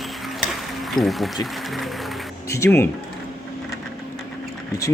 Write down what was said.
또 못 뽑지? 디지몬. 이 친구.